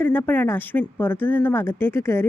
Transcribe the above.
ഇരുന്നപ്പോഴാണ് അശ്വിൻ പുറത്തുനിന്നും അകത്തേക്ക് കയറി.